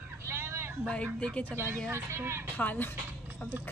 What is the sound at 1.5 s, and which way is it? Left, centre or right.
Speech, right.